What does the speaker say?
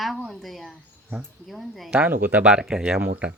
हा? घेऊन जाय. ता नको, त्या बारक्या, ह्या मोठा.